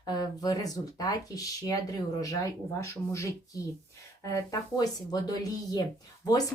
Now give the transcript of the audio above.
В результаті щедрий урожай у вашому житті. Так ось, водолії, 8